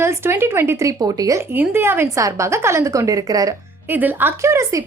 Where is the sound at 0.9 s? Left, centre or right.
Right.